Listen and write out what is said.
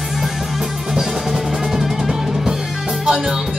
Oh no.